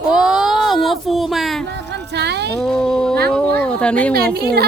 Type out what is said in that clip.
โอ้ หัวฟูมา มาคำใช้ โอ้ ตอนนี้หัวฟู